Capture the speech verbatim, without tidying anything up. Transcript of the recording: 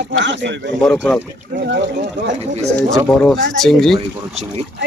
বড় কোরাল, এই যে বড় চিংড়ি। বড় চিংড়ি।